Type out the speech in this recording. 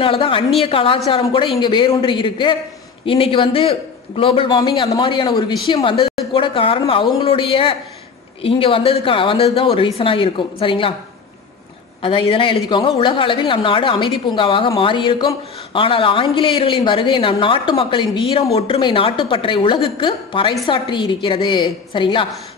தான் அந்நிய கலாச்சாரம் கூட இங்க வேரூன்றி இருக்கு. இன்னைக்கு வந்து குளோபல் வார்மிங் அந்த மாதிரியான ஒரு விஷயம் வந்ததுக்கு கூட காரணம் அவங்களுடைய இங்க வந்ததுதான் ஒரு ரீசனா இருக்கும். சரிங்களா? அதான் இதெல்லாம் எழுதிக்கோங்க. உலக அளவில் நம் நாடு அமைதி பூங்காவாக மாறியிருக்கும். ஆனால் ஆங்கிலேயர்களின் வருகை நம் நாட்டு மக்களின் வீரம், ஒற்றுமை, நாட்டுப்பற்றை உலகுக்கு பறைசாற்றி இருக்கிறது. சரிங்களா?